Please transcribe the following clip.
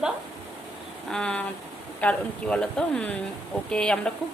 দাও। কারণ কি বলতো, ওকে আমরা খুব।